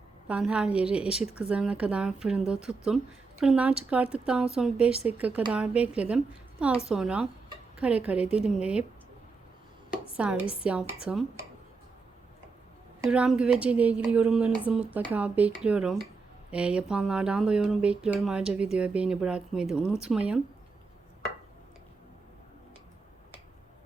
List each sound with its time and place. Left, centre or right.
0.3 s speech: centre
10.2 s speech: centre
13.0 s speech: centre